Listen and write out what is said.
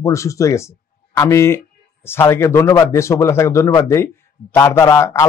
সুস্থ হয়ে গেছে। আমি স্যারকে ধন্যবাদ দিই, সবুল্লাহ স্যারকে ধন্যবাদ দিই, তার দ্বারা।